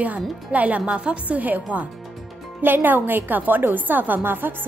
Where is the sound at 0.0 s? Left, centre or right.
Right.